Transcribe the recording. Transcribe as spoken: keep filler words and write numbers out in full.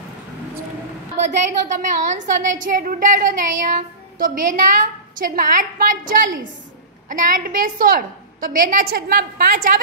બધાયનો તમે અંશ અને છેદ ઉડાડો ને અહીંયા, તો બેના છેદમાં આઠ પાંચ ચાલીસ અને આઠ બે સોળ, તો બેના છેદમાં પાંચ આવે.